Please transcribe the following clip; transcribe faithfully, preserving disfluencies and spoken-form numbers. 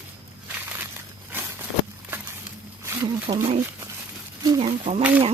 ยางเขาไม่ ยางเขาไม่ยาง